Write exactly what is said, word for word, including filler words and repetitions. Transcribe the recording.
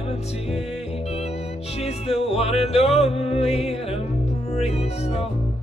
She's the one and only, and I'm breathing slow.